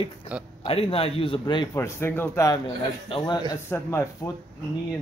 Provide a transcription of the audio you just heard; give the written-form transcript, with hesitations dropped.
I did not use a brake for a single time, and I set my foot, knee.